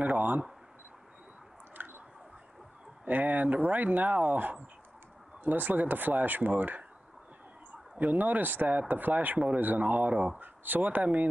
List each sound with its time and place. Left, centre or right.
0.0 s camera: right
1.8 s chewing: right
3.1 s speech: right
8.0 s speech: right
10.4 s speech: right